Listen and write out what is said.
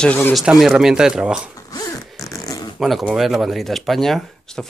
Es donde está mi herramienta de trabajo. Bueno, como ves, la banderita de España. Esto